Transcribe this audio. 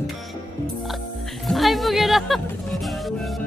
आइपुगेर।